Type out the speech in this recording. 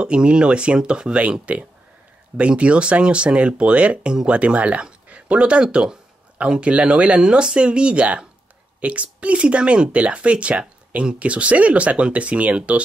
Y 1920. 22 años en el poder en Guatemala. Por lo tanto, aunque en la novela no se diga explícitamente la fecha en que suceden los acontecimientos,